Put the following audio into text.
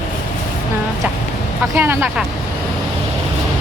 จ้ะเอาแค่นั้นแหละค่ะ